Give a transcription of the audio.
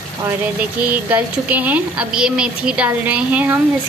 और देखिए ये गल चुके हैं। अब ये मेथी डाल रहे हैं हम।